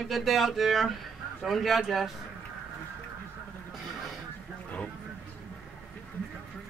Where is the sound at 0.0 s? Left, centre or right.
Centre.